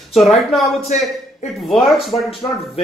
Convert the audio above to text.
So right now I would say it works, but it's not